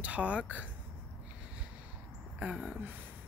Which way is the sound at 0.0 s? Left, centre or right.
Centre.